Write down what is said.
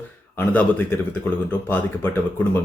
அனுதாபத்தை தெரிவித்துக் கொள்கின்றோம் பாதிக்கப்பட்ட குடும்பங்கள்.